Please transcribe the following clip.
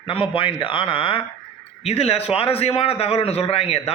நம்ம பாயிண்ட். ஆனால் இதில் சுவாரஸ்யமான தகவல் ஒன்று சொல்கிறாங்க.